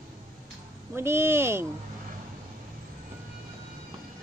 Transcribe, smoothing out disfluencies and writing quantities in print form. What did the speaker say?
Muding.